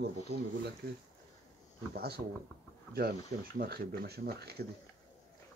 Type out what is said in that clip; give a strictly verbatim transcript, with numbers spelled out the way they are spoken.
يربطوهم يقول لك إيه، يبقى عصبه جامد كده، مش مرخي، يبقى ماشي مرخي كده.